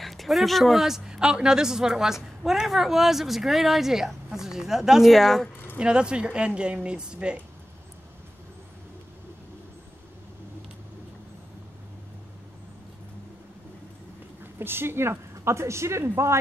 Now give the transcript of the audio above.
Whatever it was. Oh, no, this is what it was. Whatever it was, it was a great idea. That's what your end game needs to be. But she, you know, she didn't buy.